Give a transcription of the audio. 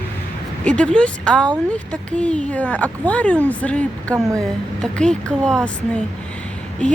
І дивлюсь, а у них такий акваріум з рибками, такий класний. І